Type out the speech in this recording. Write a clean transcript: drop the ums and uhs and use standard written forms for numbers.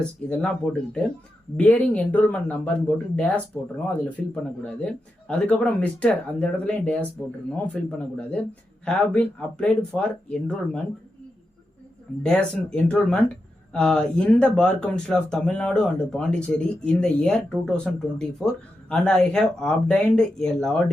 இதெல்லாம் போட்டுக்கிட்டு bearing enrolment நம்பர்னு போட்டு டேஷ் போட்டுறணும், அதில் ஃபில் பண்ணக்கூடாது. அதுக்கப்புறம் மிஸ்டர் அந்த இடத்துலையும் டேஷ் போட்டுடணும், ஃபில் பண்ணக்கூடாது. Have been applied for enrolment dash enrolment in the Bar Council of Tamil Nadu and Pondicherry in the year 2024 and I have obtained a law.